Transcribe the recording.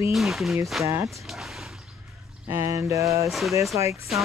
You can use that. And so there's like some